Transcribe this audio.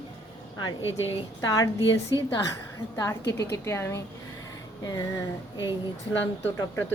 আর এই যে তার দিয়েছি, তার কেটে কেটে আমি এই ঝুলন্ত টবটা।